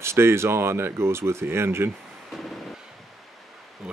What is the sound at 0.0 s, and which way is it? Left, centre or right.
Speech, right.